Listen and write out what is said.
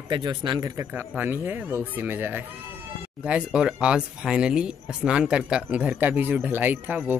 का जो स्नान घर का पानी है वो उसी में जाए। गाइस और आज फाइनली स्नान घर का भी जो ढलाई था वो।